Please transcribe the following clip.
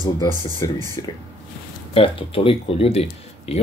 Da se servisiraju. Eto, toliko, ljudi. I